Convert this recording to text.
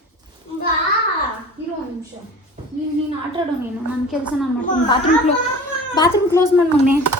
ಬಾ. ಇರು ಒಂದು ನಿಮಿಷ. ನೀನು ಆಟ ಆಡೋ ನೀನು, ನನ್ನ ಕೆಲಸ ನಾನು ಮಾಡ್ತೀನಿ. ಬಾತ್ರೂಮ್ ಕ್ಲೋಸ್ ಮಾಡಿ ಮಗನೇ.